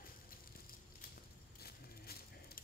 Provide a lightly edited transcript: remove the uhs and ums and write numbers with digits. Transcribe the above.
(no speech)